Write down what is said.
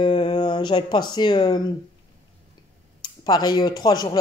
J'avais passé pareil 3 jours.